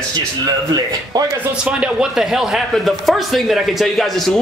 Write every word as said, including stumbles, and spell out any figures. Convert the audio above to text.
It's just lovely. Alright guys, let's find out what the hell happened. The first thing that I can tell you guys is